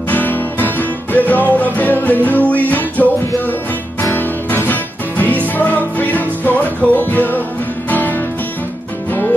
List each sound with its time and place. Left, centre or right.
0.1 s music: left